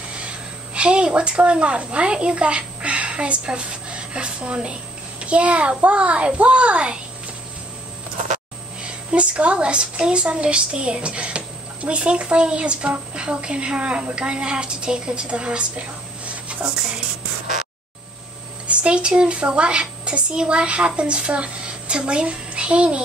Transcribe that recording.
Hey, what's going on? Why aren't you guys performing? Yeah, why? Why? Miss Gollis, please understand. We think Lainey has broken her arm. We're going to have to take her to the hospital. Okay. Stay tuned for to see what happens to Lainey.